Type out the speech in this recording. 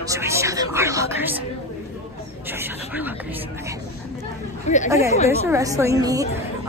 Should we show them our lockers? Should we show them our lockers? Okay. Okay, there's a wrestling meet.